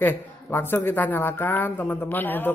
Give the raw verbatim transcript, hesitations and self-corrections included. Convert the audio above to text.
Oke, langsung kita nyalakan teman-teman untuk.